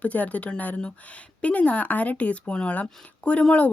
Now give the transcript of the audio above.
ചേർത്തിട്ടുണ്ടായിരുന്നു. പിന്നെ അര ടീസ്പൂണോളം കുരുമുളക്.